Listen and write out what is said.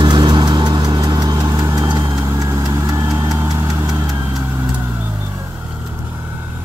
(no speech)